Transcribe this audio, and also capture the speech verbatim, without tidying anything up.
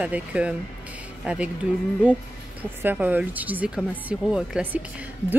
Avec, euh, avec de l'eau pour faire euh, l'utiliser comme un sirop euh, classique.